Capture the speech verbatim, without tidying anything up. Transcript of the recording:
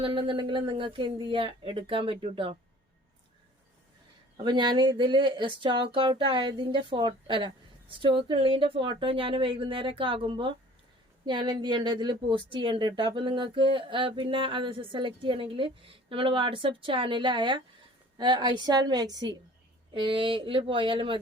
എന്നുണ്ടെന്നുണ്ടെങ്കിൽ നിങ്ങൾക്ക് എന്ത് ചെയ്യാം, എടുക്കാൻ പറ്റും കേട്ടോ. അപ്പം ഞാൻ ഇതിൽ സ്റ്റോക്ക് ഔട്ട് ആയതിന്റെ ഫോട്ടോ, അല്ല, സ്റ്റോക്ക് ഉള്ളതിന്റെ ഫോട്ടോ ഞാൻ വൈകുന്നേരമൊക്കെ ആകുമ്പോൾ ഞാൻ എന്ത് ചെയ്യേണ്ടത്, ഇതിൽ പോസ്റ്റ് ചെയ്യേണ്ടത് കേട്ടോ. അപ്പോൾ നിങ്ങൾക്ക് പിന്നെ അത് സെലക്ട് ചെയ്യണമെങ്കിൽ നമ്മൾ വാട്സപ്പ് ചാനലായ ഐശാൽ മാക്സി പോയാൽ മതി.